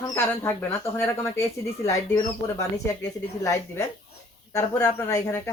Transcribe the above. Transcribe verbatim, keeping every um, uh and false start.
যখন কারেন্ট থাকবে না তখন এরকম একটা AC DC light দিবেন, উপরে বা নিচে একটা AC DC light দিবেন। তারপরে আপনারা এখানে একটা।